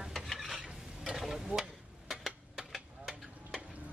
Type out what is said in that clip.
4.